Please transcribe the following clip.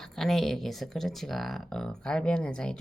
약간의 여기에서 그렇지가 갈변 현상이.